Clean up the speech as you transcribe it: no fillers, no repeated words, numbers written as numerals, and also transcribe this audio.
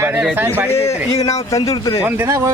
ಈಗ ನಾವು ತಂದಿರ್ತೀರಿ. ಒಂದಿನ.